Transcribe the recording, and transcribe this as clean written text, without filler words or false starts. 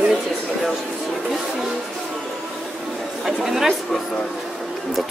Я смотрела, что есть. А тебе нравится? Да.